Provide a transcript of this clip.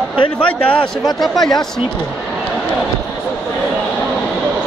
Ele vai dar, você vai atrapalhar sim, pô.